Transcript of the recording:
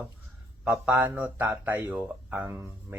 Paano tatayo ang